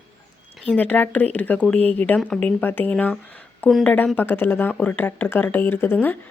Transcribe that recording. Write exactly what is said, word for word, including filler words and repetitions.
இந்த டிராக்டர் இருக்கக்கூடிய இடம் அப்படின்னு பார்த்தீங்கன்னா குண்டடம் பக்கத்தில் தான் ஒரு டிராக்டர் கரெக்டாக இருக்குதுங்க.